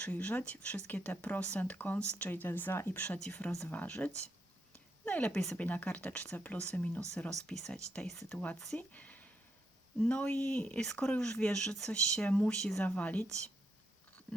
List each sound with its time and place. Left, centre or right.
0.0 s speech: left
5.6 s speech: left
8.9 s a sound: left
10.0 s speech: centre
12.8 s speech: left